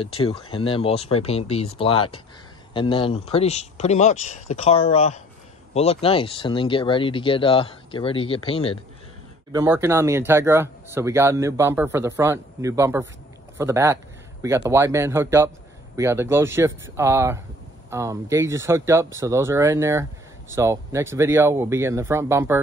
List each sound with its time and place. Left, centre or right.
0.0 s speech: centre
9.5 s speech: centre